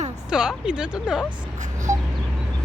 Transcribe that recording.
Та, йде до нас.